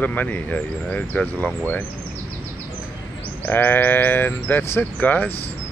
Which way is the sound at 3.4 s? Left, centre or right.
Left.